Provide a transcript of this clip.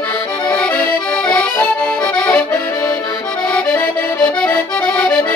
(no speech)